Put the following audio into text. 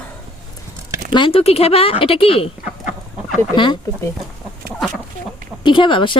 Mine তো কি খাবা? এটা কি? হ্যাঁ? কি খাবা বাসা?